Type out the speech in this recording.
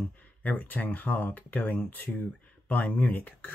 Erik ten Hag going to Bayern Munich.